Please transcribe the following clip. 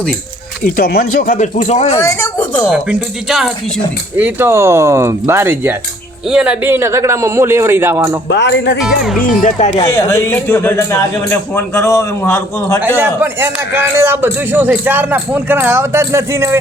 ઈ તો મન શું ખબર, પૂછો હવે. એને પૂછો. પિન્ટુજી ક્યાં હતી સુધી? એ તો બારે ગયા. અહીંયાના બે ના ઝઘડામાં મો લેવરી દાવાનો. બારે નથી ગયા ને, બીન જતા રહ્યા. હવે ઈ તો તમે આજે મને ફોન કરો, હવે હું હારું કોણ હટ. એટલે પણ એના કારણે આ બધું શું છે, ચાર ના ફોન કરવા આવતા જ નથી ને હવે.